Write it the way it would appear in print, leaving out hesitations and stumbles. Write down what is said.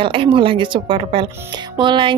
Mau lanjut super pel. Mau